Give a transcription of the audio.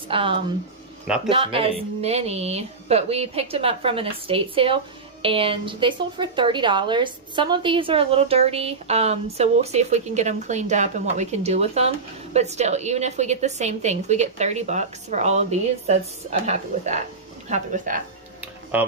Not this many. As many, but we picked them up from an estate sale and they sold for $30. Some of these are a little dirty, so we'll see if we can get them cleaned up and what we can do with them. But still, even if we get the same thing, if we get 30 bucks for all of these, I'm happy with that. I'm happy with that.